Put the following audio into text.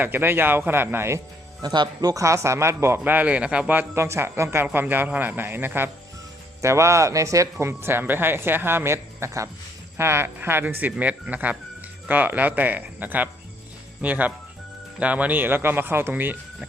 ากจะได้ยาวขนาดไหนนะครับ ลูกค้าสามารถบอกได้เลยนะครับ ว่าต้องการความยาวขนาดไหนนะครับ แต่ว่าในเซตผมแถมไปให้แค่ 5 เมตรนะครับ5 5ถึง10 เมตรนะครับ ก็แล้วแต่นะครับ นี่ครับ ยาวมานี่แล้วก็มาเข้าตรงนี้นะ